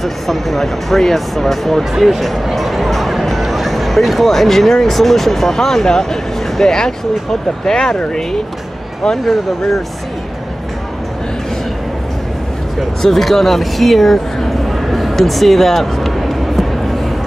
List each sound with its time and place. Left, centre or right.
0.0 s speech: centre
9.2 s speech: centre
13.0 s speech: centre